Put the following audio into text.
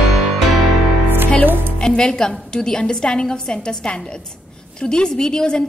Hello and welcome to the Understanding of Center Standards. Through these videos and